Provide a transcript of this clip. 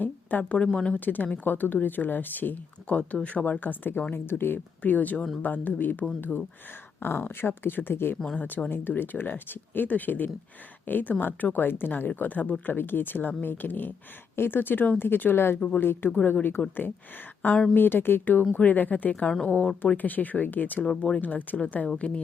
তারপরে মনে হচ্ছে যে আমি কত দূরে চলে আসছি, কত সবার কাছ থেকে অনেক দূরে, প্রিয়জন, বান্ধবী, বন্ধু, সব কিছু থেকে মনে হচ্ছে অনেক দূরে চলে আসছি। এই তো সেদিন, এই তো মাত্র কয়েকদিন আগের কথা, বোট ক্লাবে গিয়েছিলাম মেয়েকে নিয়ে। এই তো চিটাগং থেকে চলে আসবো বলে একটু ঘোরাঘুরি করতে, আর মেয়েটাকে একটু ঘুরে দেখাতে, কারণ ওর পরীক্ষা শেষ হয়ে গিয়েছিল, ওর বোরিং লাগছিল, তাই ওকে নিয়ে।